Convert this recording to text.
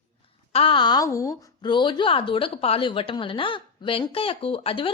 ఆ ఆవు రోజు ఆ దూడకు పాలు ఇవ్వటం వలన వెంకయ్యకు అది.